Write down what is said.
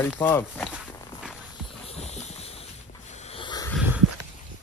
Ready, pump.